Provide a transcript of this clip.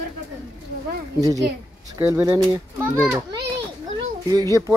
जी जी, scale भी लेनी है, ले लो। ये पूरा।